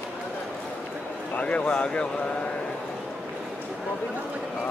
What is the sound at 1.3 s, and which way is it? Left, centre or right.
Speech, left.